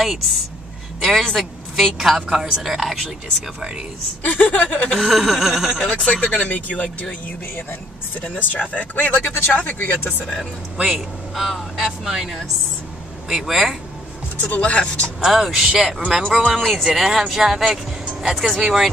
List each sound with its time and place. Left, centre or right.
0.0 s speech: centre
1.2 s a woman's voice: centre
4.2 s speech: left
5.0 s a woman's voice: centre
5.9 s speech: left
8.4 s speech: left
9.5 s speech: left
10.8 s a woman's voice: centre
14.4 s speech: left
15.1 s a woman's voice: centre
16.8 s a woman's voice: centre